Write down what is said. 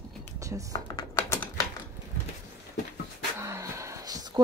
Сейчас.